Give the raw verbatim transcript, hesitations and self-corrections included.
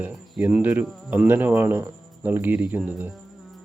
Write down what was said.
എന്തൊരു വന്ദനമാണ് നൽകിയിരിക്കുന്നത്!